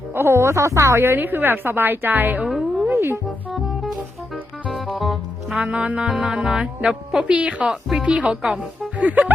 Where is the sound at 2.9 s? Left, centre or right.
Right.